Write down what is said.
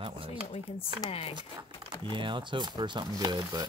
That one is. See what we can snag. Yeah, let's hope for something good, but.